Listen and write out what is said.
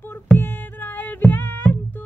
Por piedra el viento.